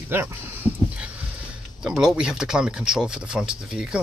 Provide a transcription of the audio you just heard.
There. Down below we have the climate control for the front of the vehicle.